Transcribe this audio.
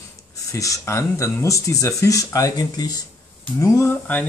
Fisch an, dann muss dieser Fisch eigentlich nur eine